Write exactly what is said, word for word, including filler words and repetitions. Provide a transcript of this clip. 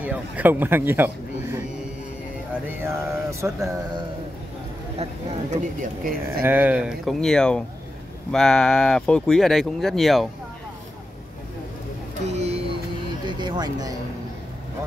Nhiều. Không mang nhiều. Vì ở đây uh, xuất uh, các cái địa điểm kê ờ, cũng nhiều. Và phôi quý ở đây cũng rất nhiều. Khi cái cái hoành này.